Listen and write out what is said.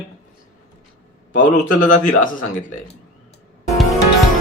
पावलं उचललं जातील असं सांगितलंय.